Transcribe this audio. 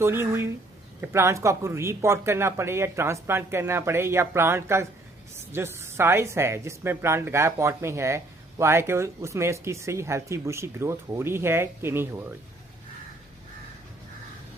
तो नहीं हुई कि प्लांट्स को आपको रीपॉट करना पड़े या ट्रांसप्लांट करना पड़े, या प्लांट का जो साइज है जिसमें प्लांट लगाया पॉट में है वो आया कि उसमें इसकी सही हेल्थी बुशी ग्रोथ हो रही है कि नहीं हो रही।